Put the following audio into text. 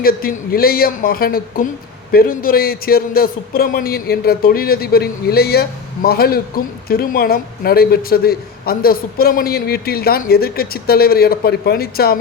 இளைய மகனுக்கும் பெருந்துறையைச் சேர்ந்த சுப்பிரமணியன் என்ற தொழிலதிபரின் இளைய மகளுக்கும் திருமணம் நடைபெற்றது. அந்த சுப்பிரமணியன் வீட்டில்தான் எதிர்க்கட்சித் தலைவர் எடப்பாடி பழனிசாமி.